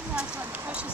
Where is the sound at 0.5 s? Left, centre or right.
Right.